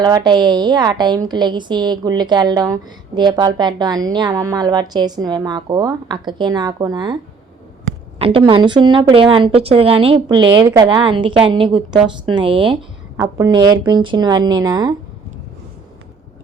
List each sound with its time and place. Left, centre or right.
0.0 s a woman's voice: centre
8.2 s a woman's voice: right